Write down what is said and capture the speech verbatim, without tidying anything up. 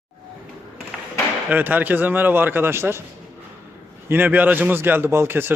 Evet, herkese merhaba arkadaşlar. Yine bir aracımız geldi Balıkesir.